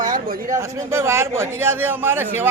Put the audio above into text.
અશ્વિનભાઈ wire પહોંચી રહ્યા છે અમારે સેવા.